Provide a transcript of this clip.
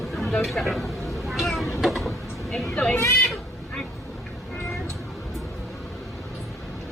Ano daw siya? Egg to, egg. Ay.